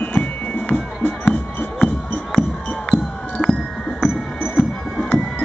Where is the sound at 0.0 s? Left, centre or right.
Left.